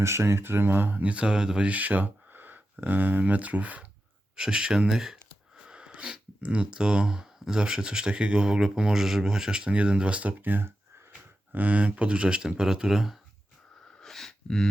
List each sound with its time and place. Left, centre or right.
0.0 s speech: right
1.0 s speech: right
4.4 s speech: centre
10.4 s speech: right
11.5 s speech: right; by 13.1 s centre
14.0 s a sound: centre